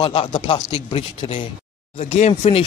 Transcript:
At the Plastic Bridge today. The game finished.